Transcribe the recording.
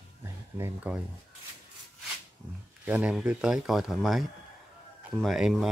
Đây, anh em coi, các anh em cứ tới coi thoải mái. Nhưng mà em.